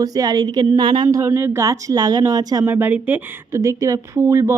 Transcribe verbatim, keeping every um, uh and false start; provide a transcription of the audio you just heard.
আর এদিকে নানান ধরনের গাছ লাগানো আছে আমার বাড়িতে। তো দেখতে পাই ফুল।